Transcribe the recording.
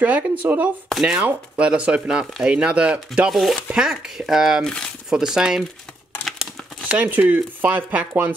Dragon, sort of. Now, let us open up another double pack for the same two 5-pack ones.